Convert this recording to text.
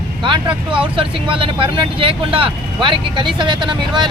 contract outsourcing వాళ్ళని permanent చేయకుండా వారికి కనీస వేతనం 20